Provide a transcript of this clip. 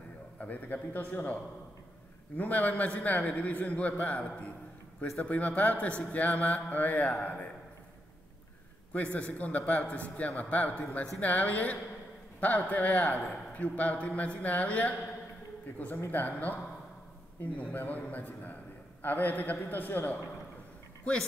Avete capito sì o no? Il numero immaginario è diviso in due parti. Questa prima parte si chiama reale, questa seconda parte si chiama parte immaginaria. Parte reale più parte immaginaria, che cosa mi danno? Il numero immaginario. Avete capito sì o no?